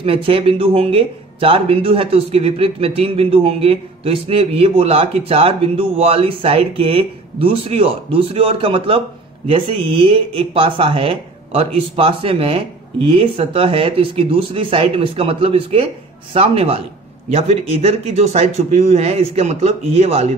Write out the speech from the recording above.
में 6 बिंदु होंगे, 4 बिंदु है तो उसके विपरीत में 3 बिंदु होंगे। तो इसने ये बोला कि 4 बिंदु वाली साइड के दूसरी ओर, दूसरी ओर का मतलब जैसे ये एक पासा है और इस पासे में ये सतह है तो इसकी दूसरी साइड में, इसका मतलब इसके सामने वाली, या फिर इधर की जो साइड छुपी हुई है इसका मतलब ये वाली।